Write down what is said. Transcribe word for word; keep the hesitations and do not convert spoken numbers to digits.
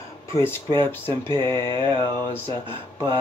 Prescription pills, but.